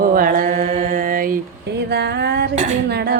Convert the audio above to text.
ಐದಾರಿಸಿ ನಡ.